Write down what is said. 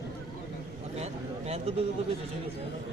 Fan তো বেশি হয়ে গেছে।